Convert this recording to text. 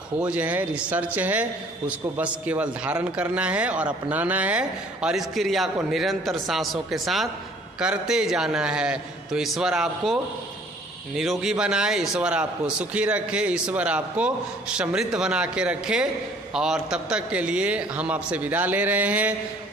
खोज है, रिसर्च है, उसको बस केवल धारण करना है और अपनाना है और इस क्रिया को निरंतर सांसों के साथ करते जाना है। तो ईश्वर आपको निरोगी बनाए, ईश्वर आपको सुखी रखे, ईश्वर आपको समृद्ध बना के रखे। और तब तक के लिए हम आपसे विदा ले रहे हैं।